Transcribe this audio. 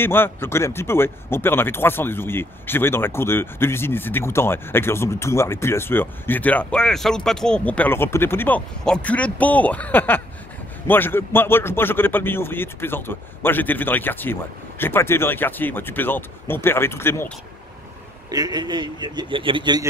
Moi, je connais un petit peu, ouais. Mon père en avait 300 des ouvriers. Je les voyais dans la cour de l'usine, ils étaient dégoûtants, hein, avec leurs ongles tout noirs, les puits à sueur. Ils étaient là, ouais, salaud de patron. Mon père leur reprenait poliment. Enculé de pauvre. Moi, je connais pas le milieu ouvrier, tu plaisantes. Moi, j'ai été élevé dans les quartiers, moi. J'ai pas été élevé dans les quartiers, moi, tu plaisantes. Mon père avait toutes les montres. Et il y